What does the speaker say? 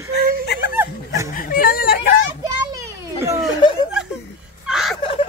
Mírale la cara. Ali.